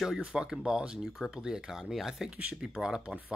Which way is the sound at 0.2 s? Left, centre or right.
Right.